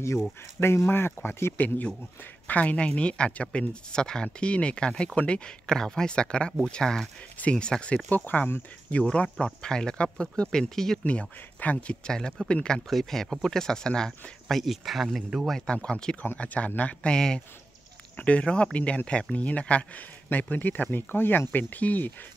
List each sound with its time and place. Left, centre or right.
0.8 s speech: left
2.4 s speech: left; by 11.0 s centre
11.1 s speech: left
14.6 s speech: centre
15.6 s speech: centre
17.1 s speech: centre; by 22.1 s left